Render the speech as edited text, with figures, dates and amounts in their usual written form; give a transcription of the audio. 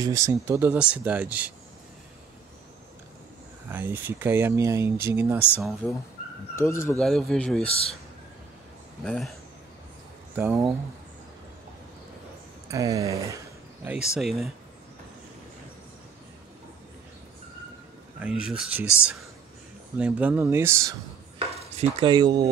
Isso em todas as cidades. Aí fica aí a minha indignação, viu? Em todos os lugares eu vejo isso, né? Então, é isso aí, né? A injustiça. Lembrando nisso, fica aí o